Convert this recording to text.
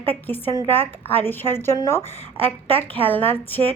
একটা কিচেন রাক, আরিশার জন্য একটা খেলনার সেট।